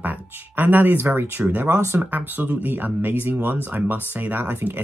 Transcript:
Batch. And that is very true. There are some absolutely amazing ones, I must say that. I think